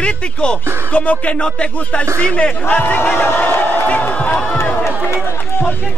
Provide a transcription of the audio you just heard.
Crítico, como que no te gusta el cine. Así que yo te digo sí, así. Porque